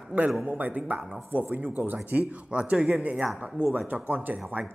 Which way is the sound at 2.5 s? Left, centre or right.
Right.